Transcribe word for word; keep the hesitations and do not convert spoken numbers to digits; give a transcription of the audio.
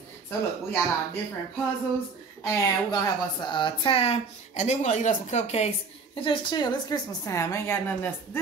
So look, we got our different puzzles, and we're gonna have us a, a time, and then we're gonna eat us some cupcakes and just chill. It's Christmas time. I ain't got nothing else to do.